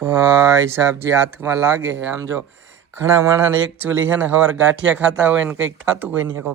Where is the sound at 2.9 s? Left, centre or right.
Centre.